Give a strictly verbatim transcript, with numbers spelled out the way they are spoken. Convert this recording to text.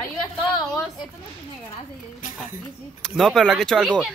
Ahí ves todo vos. Esto no tiene gracia, yo digo hasta aquí, sí. No, pero le han hecho algo.